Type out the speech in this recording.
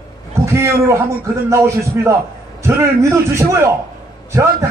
국회의원으로 한번 거듭나고 싶습니다. 저를 믿어주시고요. 저한테.